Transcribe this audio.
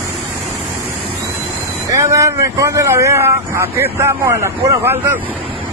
Es el Rincón de la Vieja, aquí estamos en las puras faldas.